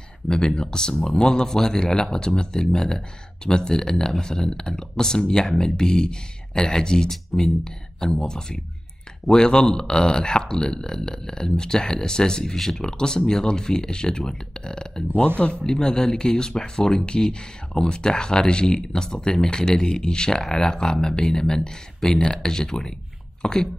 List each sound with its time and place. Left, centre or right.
0.3 s speech: centre
12.9 s speech: centre
15.2 s speech: left
15.6 s speech: centre